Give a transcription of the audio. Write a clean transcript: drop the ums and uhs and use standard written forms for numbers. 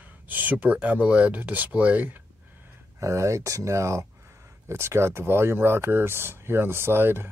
Super AMOLED display. All right, now it's got the volume rockers here on the side.